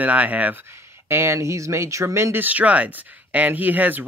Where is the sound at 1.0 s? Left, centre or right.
Right.